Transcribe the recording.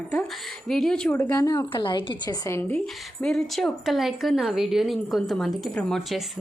Video చూడగానే ఒక like ఇచ్చేసేయండి. మీరు ఇచ్చే ఒక్క లైక్ నా వీడియోని ఇంకొంతమందికి ప్రమోట్ చేస్తుంది.